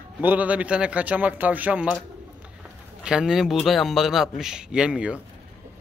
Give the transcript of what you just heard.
Burada da bir tane kaçamak tavşan var. Kendini buğday ambarına atmış. Yemiyor.